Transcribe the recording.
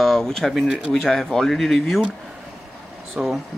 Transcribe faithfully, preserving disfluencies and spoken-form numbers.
Which have been which I have already reviewed. So.